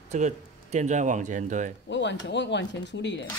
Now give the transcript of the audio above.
这个电钻往前推。我往前出力嘞。